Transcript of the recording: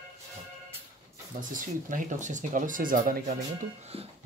बस इसी इतना ही टॉक्सिन्स निकालो, इससे ज़्यादा निकालेंगे तो।